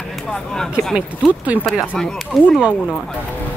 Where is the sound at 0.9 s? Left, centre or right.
Right.